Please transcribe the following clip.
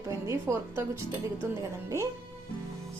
అయిపోయింది. ఫోర్క్తో గుచ్చితే దిగుతుంది కదండి.